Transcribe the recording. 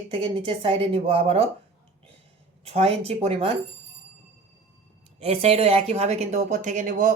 থেকে নিচের সাইডে নিব আবারও 6 ইঞ্চি পরিমাণ। এই সাইডেও একইভাবে কিন্তু ওপর থেকে নেব।